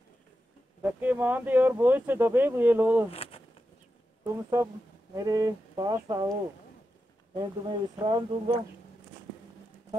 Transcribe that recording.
धक्के मांदे और बोझ से दबे हुए लोग, तुम सब मेरे पास आओ, मैं तुम्हें विश्राम दूंगा।